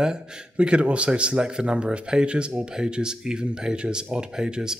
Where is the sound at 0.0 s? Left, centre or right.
Centre.